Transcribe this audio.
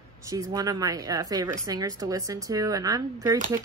She's one of my favorite singers to listen to, and I'm very picky.